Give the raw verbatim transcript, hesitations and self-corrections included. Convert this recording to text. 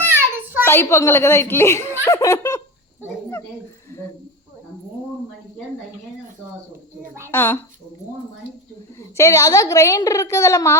தைப்பொங்கலுக்கு தான் இட்லி. மூணு மணிக்கே அந்த தோசை. ஆ. மூணு மணிக்கு சுட்டு. சரி, அதான் கிரைண்டர் இருக்குதுல்ல.